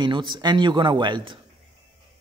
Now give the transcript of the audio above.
Minutes and you're gonna weld.